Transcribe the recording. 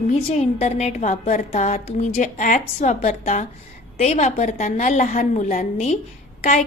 तुम्ही जे इंटरनेट वापरता, तुम्ही जे ॲप्स वापरता, ते वापरताना लहान मुलांनी काय